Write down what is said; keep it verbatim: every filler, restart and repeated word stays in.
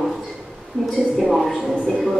It just emotions. It will.